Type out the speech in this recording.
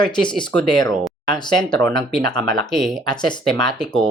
Chiz Escudero ang sentro ng pinakamalaki at sistematiko.